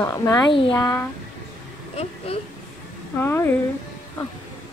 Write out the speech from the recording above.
蚂蚁呀，蚂蚁。